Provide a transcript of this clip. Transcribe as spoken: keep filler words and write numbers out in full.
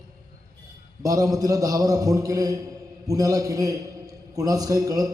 बारामतीला दहा बारा फोन केले, पुण्याला केले, कोणाच काही कळत.